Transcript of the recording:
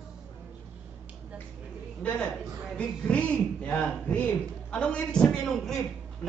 Hindi. Be grieved. Yan, grieve. Anong ibig sabihin ng grieve?